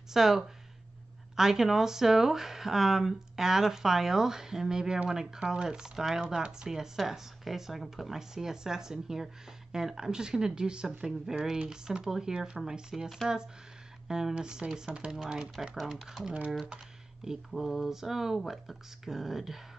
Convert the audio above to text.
So I can also add a file, and maybe I want to call it style.css. Okay, so I can put my CSS in here, and I'm just going to do something very simple here for my CSS. And I'm going to say something like background color equals, oh, what looks good?